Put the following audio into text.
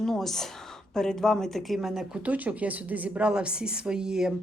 Ну, ось перед вами такий в мене куточок. Я сюди зібрала всі свої.